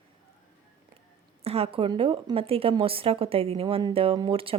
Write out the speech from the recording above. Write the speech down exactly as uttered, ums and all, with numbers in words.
ಹಾಕ್ಕೊಂಡು ಮತ್ತು ಈಗ ಮೊಸರು ಹಾಕೋತಾ ಇದ್ದೀನಿ, ಒಂದು ಮೂರು ಚಮಚ.